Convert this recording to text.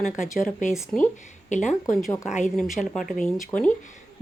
మన ఖర్జూర పేస్ట్ని ఇలా కొంచెం ఒక 5 నిమిషాల పాటు వేయించుకొని.